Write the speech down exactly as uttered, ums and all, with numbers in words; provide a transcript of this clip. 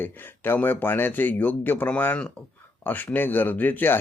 त्यामुळे पाण्याचे योग्य प्रमाण असणे गरजेचे आहे.